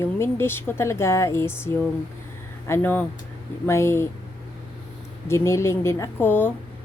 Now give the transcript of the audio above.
Yung main dish ko talaga is yung ano, may giniling din ako.